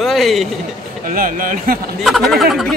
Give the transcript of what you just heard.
Uy! Ala, ala, ala. Hindi.